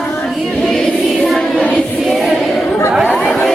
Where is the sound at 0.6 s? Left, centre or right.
Centre.